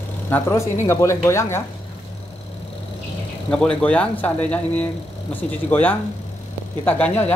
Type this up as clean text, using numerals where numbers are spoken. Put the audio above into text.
Nah, terus ini nggak boleh goyang ya, nggak boleh goyang. Seandainya ini mesin cuci goyang, kita ganjel ya.